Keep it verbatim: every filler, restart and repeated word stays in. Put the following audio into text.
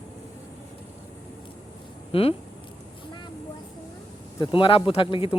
হুম, তো তোমার আব্বু থাকলে কি?